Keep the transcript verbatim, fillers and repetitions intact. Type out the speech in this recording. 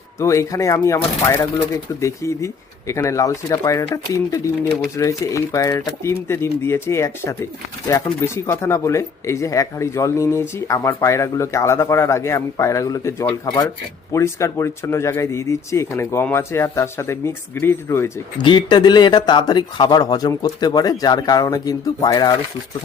তো এখানে আমি আমার পায়রাগুলোকে একটু দেখিয়ে দিই। এখানে লাল শিরা পায়রাটা তিনটে ডিম নিয়ে বসে রয়েছে। এই পায়রাটা তিনটে ডিম দিয়েছে একসাথে। তো এখন বেশি কথা না বলে এই যে এক হাঁড়ি জল নিয়ে নিয়েছি। আমার পায়রাগুলোকে আলাদা করার আগে আমি পায়রাগুলোকে জল খাবার পরিষ্কার পরিচ্ছন্ন জায়গায় দিয়ে দিচ্ছি। এখানে গম আছে আর তার সাথে মিক্স গ্রিড রয়েছে। গ্রিডটা দিলে এটা তাড়াতাড়ি খাবার হজম করতে পারে, যার কারণে কিন্তু পায়রা আরো সুস্থ।